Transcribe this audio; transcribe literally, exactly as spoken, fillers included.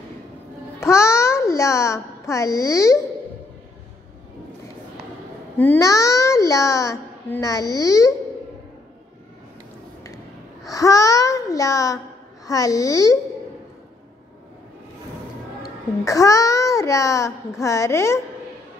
फ ल फल, न ल नल, ह ल हल, घ र घर।